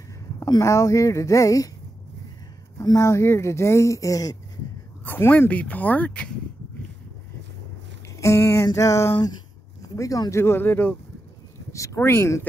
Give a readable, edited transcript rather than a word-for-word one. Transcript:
I'm out here today. I'm out here today at Quimby Park. And we're going to do a little scream.